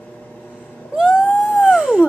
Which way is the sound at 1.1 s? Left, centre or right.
Centre.